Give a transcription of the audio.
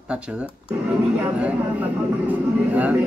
Trà sữa. Đấy. Đó.